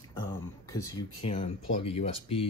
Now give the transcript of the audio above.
Because you can plug a USB